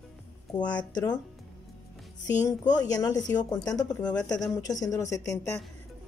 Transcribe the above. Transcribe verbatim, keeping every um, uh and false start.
cuatro, cinco. Ya no les sigo contando porque me voy a tardar mucho haciendo los setenta.